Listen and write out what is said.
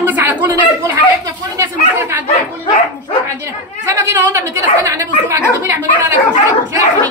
على كل الناس، كل حبايبنا، كل الناس المشتركة عندنا، كل الناس المشتركة عندنا. زي ما جينا قلنا قبل كده، استنى على النبي والصلاة على الجميل، اعملوا لنا like و share و share عشان.